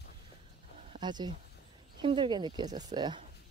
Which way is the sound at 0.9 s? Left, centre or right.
Centre.